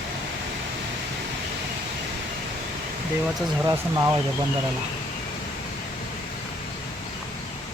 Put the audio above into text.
देवाचा झरा असं नाव आहे त्या बंधाऱ्याला.